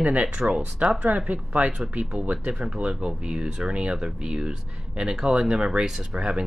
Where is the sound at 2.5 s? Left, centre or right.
Centre.